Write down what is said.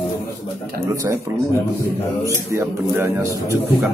Menurut saya perlu itu, setiap bendanya sujud bukan.